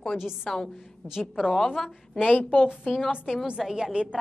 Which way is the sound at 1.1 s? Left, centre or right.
Centre.